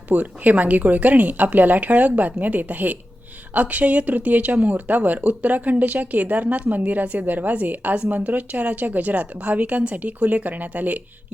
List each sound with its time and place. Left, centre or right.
0.1 s a woman's voice: right